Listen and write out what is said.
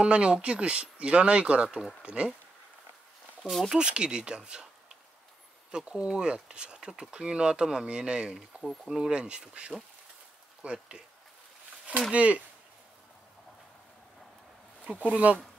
こんなに大きくいらないからと思ってね、こう落とす気でいたのさ。でこうやってさ、ちょっと釘の頭見えないようにこのぐらいにしとくでしょ。こうやって。それで、これが。